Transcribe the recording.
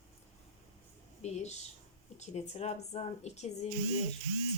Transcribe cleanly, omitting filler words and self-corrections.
1, ikili trabzan, 2 zincir.